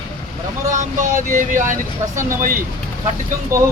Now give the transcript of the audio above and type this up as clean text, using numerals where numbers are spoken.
భ్రమరాంబాదేవి ఆయనకు ప్రసన్నమై ఖడ్గం బహు.